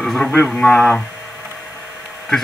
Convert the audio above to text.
Зробив на.